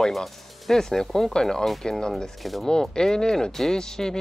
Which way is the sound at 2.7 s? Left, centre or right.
Centre.